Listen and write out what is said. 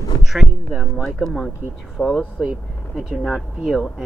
Train them like a monkey to fall asleep and to not feel.